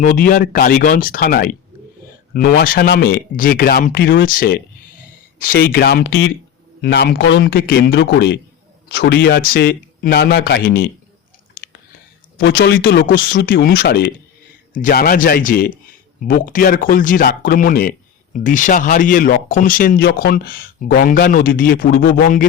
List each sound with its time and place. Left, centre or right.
0.0 s a man's voice: left
12.4 s speech: left